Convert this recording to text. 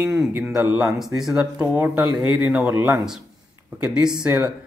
In the lungs, this is the total air in our lungs. Okay, this